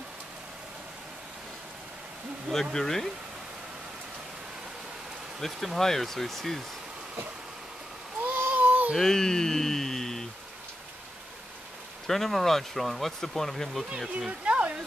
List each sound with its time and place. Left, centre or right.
2.5 s speech: centre
5.4 s speech: centre
8.5 s a sound: right
8.9 s speech: centre
12.1 s speech: centre
13.8 s speech: centre
14.4 s a sound: right